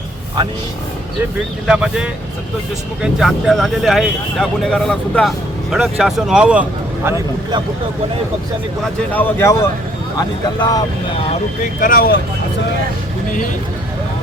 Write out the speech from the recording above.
आणि जे बीड जिल्ह्यामध्ये संतोष देशमुख यांची हत्या झालेली आहे, त्या गुन्हेगाराला सुद्धा कडक शासन व्हावं आणि कुठल्या कुठं कोणाही पक्षाने कोणाचे नावं घ्यावं आणि त्यांना आरोपी करावं असं कुणीही.